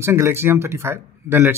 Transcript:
Samsung Galaxy M35. Then let's